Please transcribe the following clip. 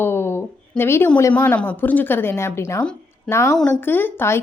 இந்த வீடியோ மூலயமா நம்ம புரிஞ்சுக்கிறது என்ன அப்படின்னா, நான் உனக்கு தாய்.